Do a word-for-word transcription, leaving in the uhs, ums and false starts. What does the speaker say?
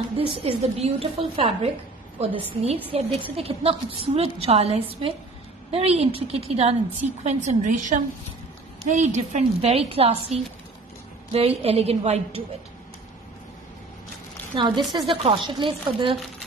This is the beautiful fabric for the sleeves. ये आप देख सकते हैं कितना खूबसूरत जाल है इसमें, very intricately done in sequins and resham, very different, very classy, very elegant vibe to it. Now this is the crochet lace for the